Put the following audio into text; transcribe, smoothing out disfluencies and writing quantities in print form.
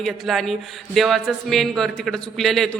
घेतलं आणि देवाचंच मेन घर तिकडं चुकलेलं आहे.